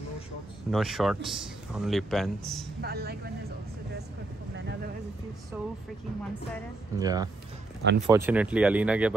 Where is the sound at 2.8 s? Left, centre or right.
Right.